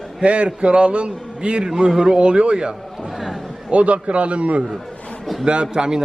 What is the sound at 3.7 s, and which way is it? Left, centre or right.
Speech, right.